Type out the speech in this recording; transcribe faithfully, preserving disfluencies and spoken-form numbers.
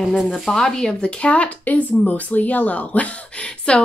And then the body of the cat is mostly yellow. So